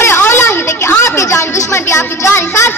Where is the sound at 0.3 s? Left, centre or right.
Left.